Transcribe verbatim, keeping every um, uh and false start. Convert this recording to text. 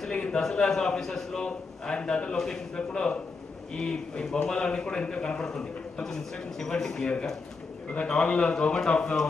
Tahsildars ఆఫీసెస్లో and other లొకేషన్స్లో కూడా ఈ ఈ బొమ్మలన్నీ కూడా ఇంకా కనపడుతుంది. కొంచెం ఇన్స్ట్రక్షన్స్ ఇవ్వండి క్లియర్గా, so that all government of.